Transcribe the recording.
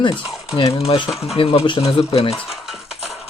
Ні, він, мабуть, що не зупинить.